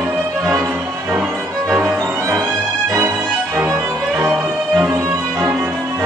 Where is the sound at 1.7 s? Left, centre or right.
Centre.